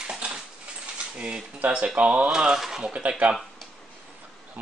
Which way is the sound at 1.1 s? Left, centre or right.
Centre.